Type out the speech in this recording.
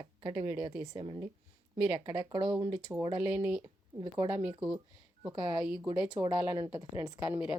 చక్కటి వీడియో తీసామండి. మీరు ఎక్కడెక్కడో ఉండి చూడలేని ఇవి కూడా మీకు ఒక ఈ గుడే చూడాలని ఉంటుంది ఫ్రెండ్స్. కానీ మీరు.